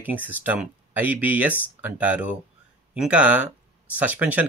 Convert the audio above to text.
System IBS అంటారు. ఇంకా suspension.